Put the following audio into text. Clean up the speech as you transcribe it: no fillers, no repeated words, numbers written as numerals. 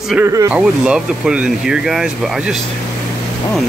I would love to put it in here, guys, but I don't